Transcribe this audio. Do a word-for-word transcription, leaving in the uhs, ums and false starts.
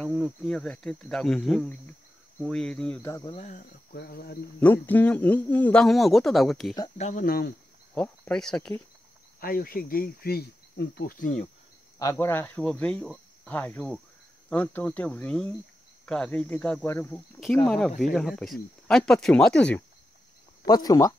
Não tinha vertente d'água, Uhum. tinha um, um oeirinho d'água lá, lá. Não tinha, não, não dava uma gota d'água aqui. Dava não. Ó, pra isso aqui. Aí eu cheguei e fiz um pocinho. Agora a chuva veio, rajou. Anteontem eu vim, cavei e digo, agora eu vou. Que maravilha, rapaz. Aqui. A gente pode filmar, tiozinho? Pode filmar?